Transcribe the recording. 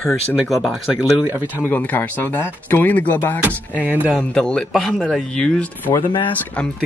Purse in the glove box, like literally every time we go in the car. So that's going in the glove box, and the lip balm that I used for the mask, I'm